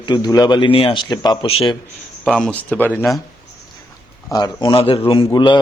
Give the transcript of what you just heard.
একটু ধুলাবালি নিয়ে আসলে পাপোশে পা মুছতে পারি না। আর ওনাদের রুমগুলা।